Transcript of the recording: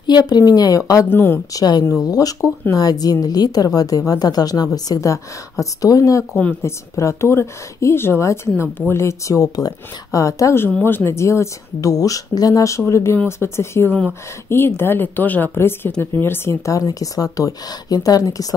Я применяю 1 чайную ложку на 1 литр воды. Вода должна быть всегда отстойная, комнатной температуры и желательно более теплая. А также можно делать душ для нашего любимого спатифиллума и далее тоже опрыскивать, например, с янтарной кислотой. Янтарная кислота.